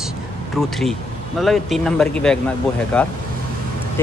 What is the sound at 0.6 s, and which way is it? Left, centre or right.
Speech, centre.